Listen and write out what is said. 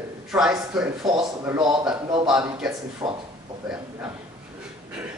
Tries to enforce the law that nobody gets in front of there. Yeah.